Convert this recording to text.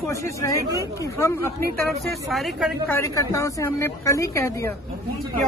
कोशिश रहेगी कि हम अपनी तरफ से सारे कार्यकर्ताओं से हमने कल ही कह दिया कि।